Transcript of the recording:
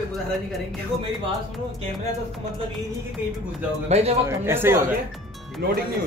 गुजारा नहीं करेंगे। देखो मेरी बात सुनो, कैमरा तो उसका मतलब ये नहीं कि कहीं भी घुस जाओगे भाई। देखो ऐसे ही होता है, लोडिंग नहीं।